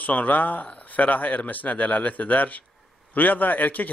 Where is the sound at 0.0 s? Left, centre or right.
Left.